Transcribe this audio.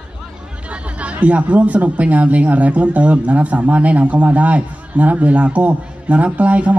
อยากร่วมสนุกเป็นงานเพลงอะไรเพิ่มเติมนะครับสามารถแนะนำเข้ามาได้นะครับเวลาก็นะครับใกล้เข้ามา